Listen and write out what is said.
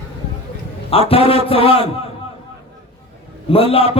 Atharva Chavan Malla.